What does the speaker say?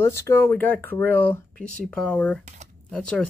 Let's go. We got Kirill, PC Power. That's our